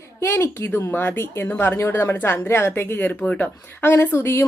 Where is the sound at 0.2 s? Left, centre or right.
Left.